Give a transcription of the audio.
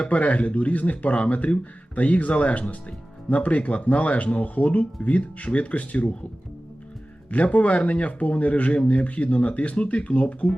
Перегляду різних параметрів та їх залежностей, наприклад, належного ходу від швидкості руху. Для повернення в повний режим необхідно натиснути кнопку.